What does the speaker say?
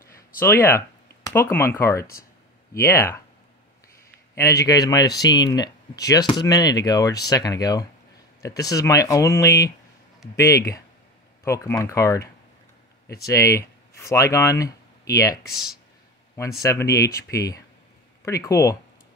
So yeah, Pokemon cards. Yeah. And as you guys might have seen just a minute ago, or just a second ago, that this is my only big Pokemon card. It's a Flygon EX, 170 HP. Pretty cool.